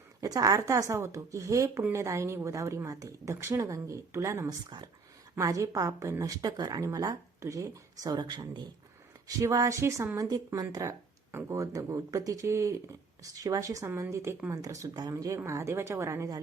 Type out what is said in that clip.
याचा अर्थ असा होतो की हे पुण्यदायिनी गोदावरी माते, दक्षिण गंगे, तुला नमस्कार. माझे पाप नष्ट कर आणि मला तुझे संरक्षण दे. शिवाशी संबंधित मंत्र, उत्पत्तीची शिवाशी संबंधित एक मंत्रसुद्धा आहे, म्हणजे महादेवाच्या वराने झाले.